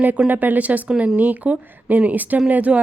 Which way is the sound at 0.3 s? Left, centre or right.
Right.